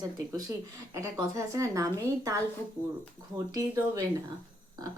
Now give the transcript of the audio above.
দেখবো। সেই একটা কথা আছে না, নামেই তালপুকুর, ঘটি ডোবে না।